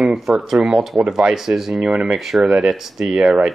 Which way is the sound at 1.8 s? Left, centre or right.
Centre.